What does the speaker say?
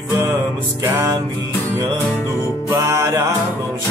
Vamos caminhando para longe.